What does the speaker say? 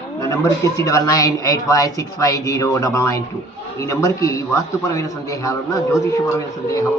నా నెంబర్ వచ్చేసి 9985650992. ఈ నెంబర్కి వాస్తుపరమైన సందేహాలున్నా, జ్యోతిషపరమైన సందేహాలు.